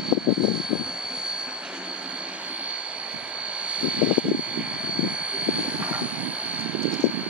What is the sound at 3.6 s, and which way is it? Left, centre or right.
Vehicle, right.